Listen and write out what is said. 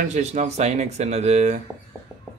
Differentiation of sine x என்னது?